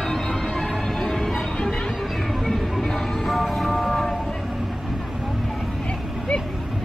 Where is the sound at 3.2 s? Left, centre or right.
Centre.